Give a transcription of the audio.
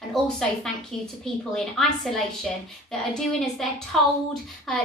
And also thank you to people in isolation that are doing as they're told.